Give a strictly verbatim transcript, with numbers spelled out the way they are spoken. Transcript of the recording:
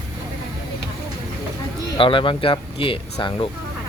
เอาอะไรบ้างครับกี้สั่งลูก